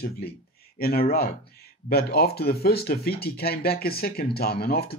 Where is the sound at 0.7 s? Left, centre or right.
Left.